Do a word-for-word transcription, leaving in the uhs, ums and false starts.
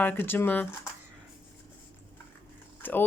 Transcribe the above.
Şarkıcı mı? O.